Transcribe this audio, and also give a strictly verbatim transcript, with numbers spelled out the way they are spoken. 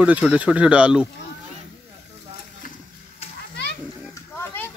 छोटे छोटे छोटे छोटे आलू।